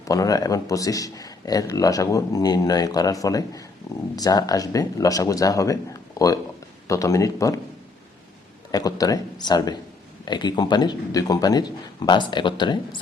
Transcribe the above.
15 এবং 25 এর লসাগু নির্ণয় করার ফলে যা আসবে, লসাগু যা হবে, ও তত মিনিট পর একত্রে ছাড়বে। একই কোম্পানির দুই কোম্পানির বাস একত্রে।